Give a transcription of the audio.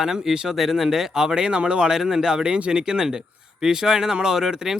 ഈശോ തരുന്നുണ്ട്. അവിടെയും നമ്മൾ വളരുന്നുണ്ട്, അവിടെയും ജനിക്കുന്നുണ്ട്. ഈശോയാണ് നമ്മൾ ഓരോരുത്തരെയും.